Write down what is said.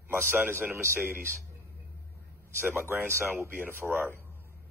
My son is in a Mercedes. Said my grandson will be in a Ferrari.